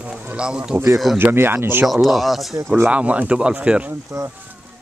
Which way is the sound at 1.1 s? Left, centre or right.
Right.